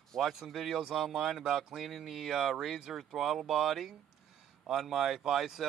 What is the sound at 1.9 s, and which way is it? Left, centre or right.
Speech, centre.